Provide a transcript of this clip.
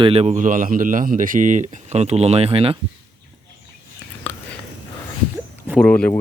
এই লেবুগুলো আলহামদুলিল্লাহ দেশি কোনো তুলনাই হয় না। পুরো লেবু।